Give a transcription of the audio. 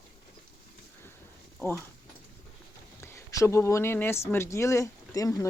О. Щоб вони не смерділи тим гноєм.